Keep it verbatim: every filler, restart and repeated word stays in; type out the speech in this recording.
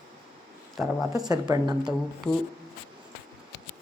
తర్వాత సరిపడినంత ఉప్పు.